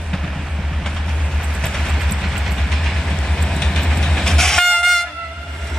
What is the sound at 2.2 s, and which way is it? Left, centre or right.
Train, centre.